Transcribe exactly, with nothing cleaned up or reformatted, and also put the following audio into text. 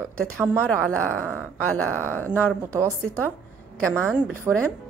تتحمر على على نار متوسطة كمان بالفرن.